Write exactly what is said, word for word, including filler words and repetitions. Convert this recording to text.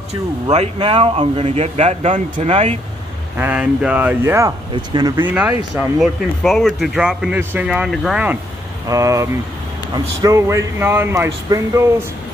To right now. I'm gonna get that done tonight, and uh, yeah, it's gonna be nice. I'm looking forward to dropping this thing on the ground. Um, I'm still waiting on my spindles.